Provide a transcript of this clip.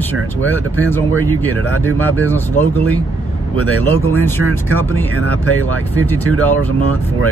Insurance? Well, it depends on where you get it. I do my business locally with a local insurance company, and I pay like $52 a month for a